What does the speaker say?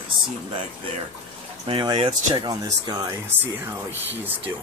See him back there. But anyway, let's check on this guy, see how he's doing.